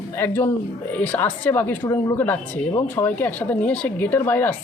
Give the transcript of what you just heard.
একজন আসছে, বাকি স্টুডেন্টগুলোকে ডাকছে এবং সবাইকে একসাথে নিয়ে সে গেটের বাইরে আসছে।